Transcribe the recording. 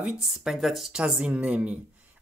Spędzać czas z innymi.